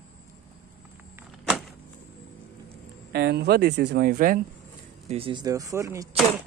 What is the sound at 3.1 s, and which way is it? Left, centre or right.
Speech, right.